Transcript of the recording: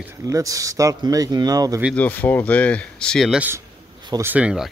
Let's start making now the video for the CLS, for the steering rack.